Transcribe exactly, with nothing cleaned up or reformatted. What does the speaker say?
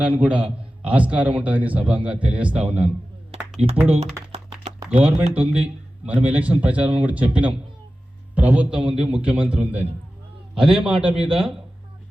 కూడా ఆస్కారం ఉంటుందని సభంగా తెలియస్తా ఉన్నాను. ఇప్పుడు గవర్నమెంట్ ఉంది, మనం ఎలక్షన్ ప్రచారంలో కూడా చెప్పినాం, ప్రభుత్వం ఉంది, ముఖ్యమంత్రి ఉందని. అదే మాట మీద.